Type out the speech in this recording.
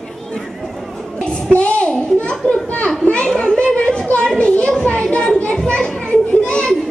Let's play. No, Krupa. My mummy will scold me if I don't get first rank in the exam.